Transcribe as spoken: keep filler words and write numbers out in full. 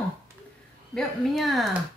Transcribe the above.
Meu, minha...